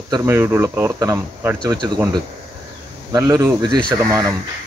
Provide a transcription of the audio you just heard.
ഒത്തൊരുമയോടുള്ള പ്രവർത്തനം കാഴ്ചവെച്ചതുകൊണ്ട് നല്ലൊരു വിജയ ശതമാനം.